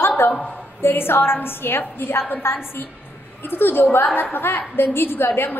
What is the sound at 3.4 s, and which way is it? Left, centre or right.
A woman's voice, left.